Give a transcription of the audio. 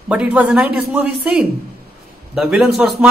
But it was a 90s movie scene. The villains were smart.